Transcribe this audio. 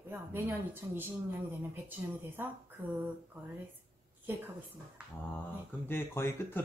내년 2020년이 되면 100주년이 돼서 그걸 기획하고 있습니다. 아, 근데 거의 끝으로.